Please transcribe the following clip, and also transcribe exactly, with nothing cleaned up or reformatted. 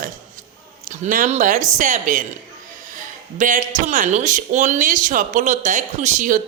Number seven, ব্যর্থ মানুষ অন্যের সফলতায় খুশি হতে।